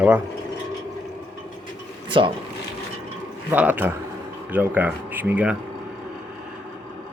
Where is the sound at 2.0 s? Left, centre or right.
Right.